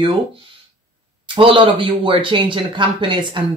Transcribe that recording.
You. A whole lot of you were changing companies and